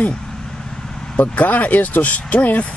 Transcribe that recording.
But God is the strength.